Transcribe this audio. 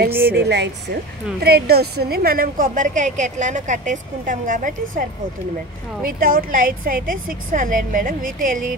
LED lights thread వస్తుంది. మనం కొబ్బరికాయకి ఎట్లానో కట్టేసుకుంటాం కాబట్టి సరిపోతుంది madam. Without lights అయితే 600 madam. With LED.